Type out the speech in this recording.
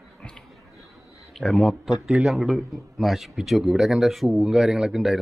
മൊത്തത്തിൽ അങ്ങോട്ട് നശിപ്പിച്ചു നോക്കും. ഇവിടെയൊക്കെ എന്റെ ഷൂവും കാര്യങ്ങളൊക്കെ ഉണ്ടായിരുന്നു.